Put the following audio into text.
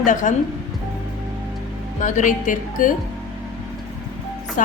மதுரை தெற்கு.